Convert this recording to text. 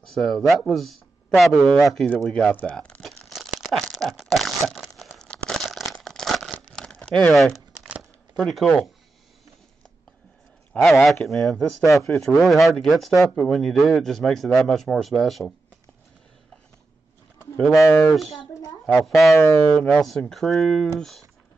So that was probably lucky that we got that. Anyway, pretty cool. I like it, man. This stuff, it's really hard to get stuff, but when you do, it just makes it that much more special. Villars, Alfaro, Nelson Cruz.